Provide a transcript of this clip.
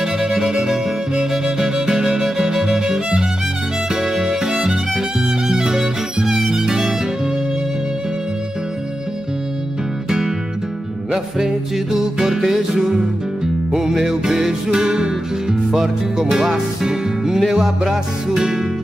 Na frente do cortejo, o meu beijo, forte como aço, meu abraço.